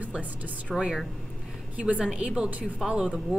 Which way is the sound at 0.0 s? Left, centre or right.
Right.